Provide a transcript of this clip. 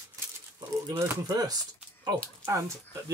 But what we're going to open first. Oh, and at the